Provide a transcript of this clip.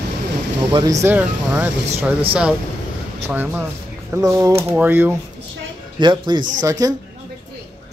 Nobody's there. All right, let's try this out. Try them out. Hello, how are you? Yeah, please. Second? Number 3.